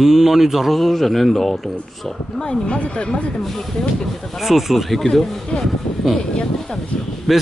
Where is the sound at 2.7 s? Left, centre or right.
Left.